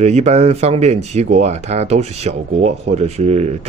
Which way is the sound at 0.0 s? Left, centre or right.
Right.